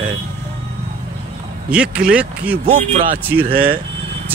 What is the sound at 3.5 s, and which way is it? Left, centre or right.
Speech, right.